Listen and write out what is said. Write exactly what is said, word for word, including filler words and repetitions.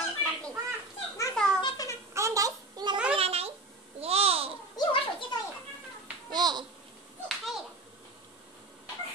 Dumpling. So, ayan guys, yung naluto ni nanay. Yeah! Yeah!